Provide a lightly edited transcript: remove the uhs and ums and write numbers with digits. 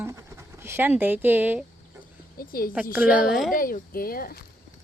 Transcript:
Tsis sab ntev ces pais kaw lawm.